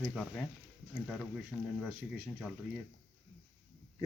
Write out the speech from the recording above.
کر رہے ہاں، انٹیروگیشن، انویسٹیگیشن چل رہی ہے۔